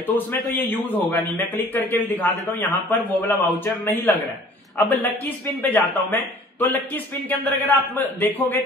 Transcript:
तो उसमें तो ये यूज होगा नहीं। मैं क्लिक करके भी दिखा देता हूं, यहां पर वो वाला वाउचर नहीं लग रहा है। अब लकी स्पिन पे जाता हूं मैं, तो लकी स्पिन के अंदर अगर आप देखोगे।